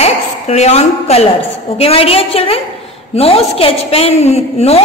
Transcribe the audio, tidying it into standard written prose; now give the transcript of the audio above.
Wax, crayon, colors. Okay, my dear children? No sketch pen, no.